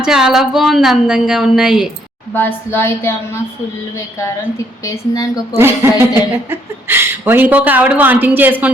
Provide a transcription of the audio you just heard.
చాలా బాగుంది, అందంగా ఉన్నాయి. బస్సులో అయితే అమ్మ ఫుల్ వికారం తిప్పేసింది అనుకో అయితే. ఇంకొక ఆవిడ వాంతింగ్ చేసుకుంటూ.